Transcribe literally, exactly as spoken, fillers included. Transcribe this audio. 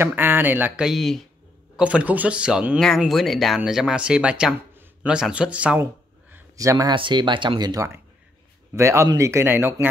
A này là cây có phân khúc xuất xưởng ngang với lại đàn Yamaha C ba trăm, nó sản xuất sau Yamaha C ba trăm huyền thoại. Về âm thì cây này nó ngang.